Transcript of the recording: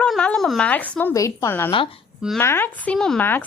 நாள் நம்ம maximum wait பண்ணலாம்னா மேக்ஸிமம்.